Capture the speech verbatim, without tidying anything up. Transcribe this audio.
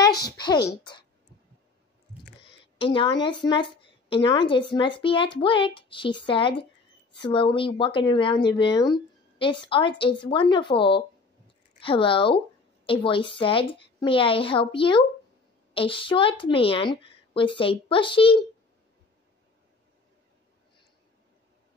Fresh paint. An artist must, an artist must be at work, she said, slowly walking around the room. This art is wonderful. Hello, a voice said. May I help you? A short man with a bushy